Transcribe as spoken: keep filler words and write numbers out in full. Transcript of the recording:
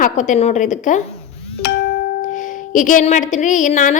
ಹಾಕೋತೇನೆ ನೋಡ್ರಿ ಇದಕ್ಕೆ. ಈಗ ಏನು ಮಾಡ್ತೀನಿ ರೀ ನಾನು.